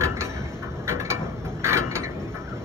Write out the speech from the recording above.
(no speech)